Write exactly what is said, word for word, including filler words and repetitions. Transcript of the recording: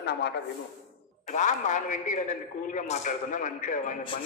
నా మాట విను. రామ్మా, నువ్వు ఇంటికి రా, నేను కూల్గా మాట్లాడుతున్నా మంచిగా.